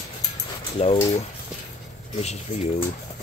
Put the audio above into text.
Hello. This is for you.